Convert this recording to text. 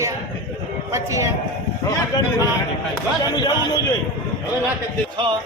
25. જવું ન જોઈએ. 6.